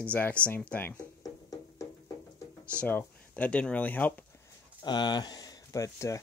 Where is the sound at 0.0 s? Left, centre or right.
Left.